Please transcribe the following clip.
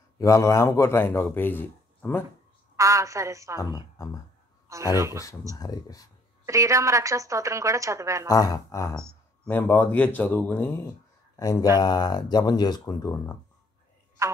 ఇవాళ రామకోట రాయండి ఒక పేజీ. అమ్మ. సరే స్వామి. అమ్మ అమ్మ హరే కృష్ణ హరే కృష్ణ. శ్రీరామ రక్ష స్తోత్రం కూడా చదివాను. ఆహా ఆహా. మేము భగవద్గీత చదువుకుని ఇంకా జపం చేసుకుంటూ ఉన్నాం.